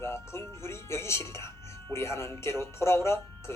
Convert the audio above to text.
긍휼히 여기시리라. 우리 하나님께로 돌아오라.